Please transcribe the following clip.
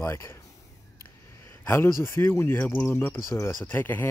Like, how does it feel when you have one of them episodes? I said, take a